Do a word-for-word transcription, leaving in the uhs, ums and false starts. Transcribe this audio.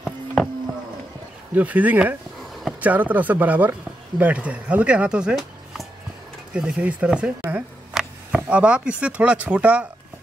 जो फिजिंग है चारों तरफ से बराबर बैठ जाए हल्के हाथों से। ये देखिए इस तरह से है। अब आप इससे थोड़ा छोटा।